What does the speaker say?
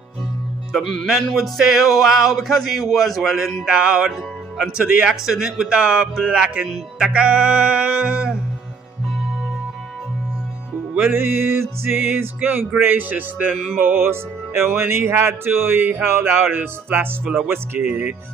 The men would say, wow, because he was well endowed, until the accident with the Black and Decker. Well, he's gracious than most, and when he had to, he held out his flask full of whiskey.